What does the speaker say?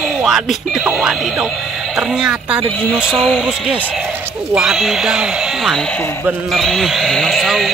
Wadidaw, wadidaw. Ternyata ada dinosaurus guys. Wadidaw, mantul bener nih dinosaurus.